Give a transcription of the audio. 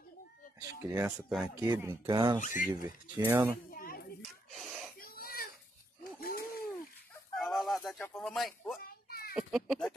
As crianças estão aqui brincando, se divertindo. Uhul. Olha lá, dá tchau pra mamãe.